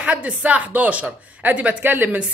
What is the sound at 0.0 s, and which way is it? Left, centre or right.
A woman's voice, right.